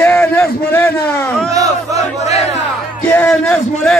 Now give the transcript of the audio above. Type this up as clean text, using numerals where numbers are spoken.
¿Quién es Morena? Yo soy Morena. ¿Quién es Morena?